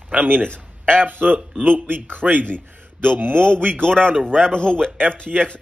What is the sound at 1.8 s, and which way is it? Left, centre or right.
Speech, right.